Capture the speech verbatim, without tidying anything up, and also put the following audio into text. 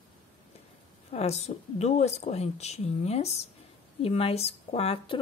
Faço duas correntinhas e mais quatro.